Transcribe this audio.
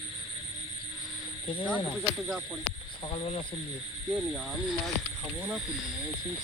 কেটে দে না। দুটো চারটে যা পড়ে। সকালবেলা তুলবি। কে নিয়ে আমি মাছ খাবো না, তুলবো না।